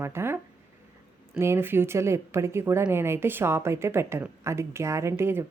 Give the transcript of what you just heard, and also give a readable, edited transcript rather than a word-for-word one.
నేను ఫ్యూచర్లో ఎప్పటికీ కూడా నేనైతే షాప్ అయితే పెట్టను, అది గ్యారంటీగా.